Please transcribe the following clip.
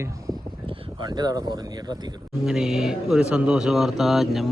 വണ്ടി അവിടെ കുറഞ്ഞിട്ടെത്തിക്കണം. അങ്ങനെ ഒരു സന്തോഷ വാർത്ത.